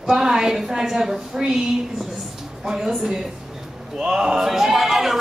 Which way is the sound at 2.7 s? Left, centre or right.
Centre.